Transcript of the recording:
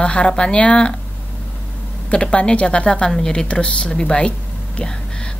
Harapannya kedepannya Jakarta akan menjadi terus lebih baik ya.